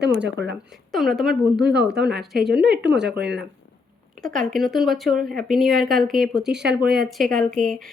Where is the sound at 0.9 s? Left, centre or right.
Centre.